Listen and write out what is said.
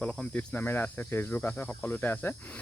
Assam tips নামেৰে আছে, Facebook আছে, সকলোতে আছে।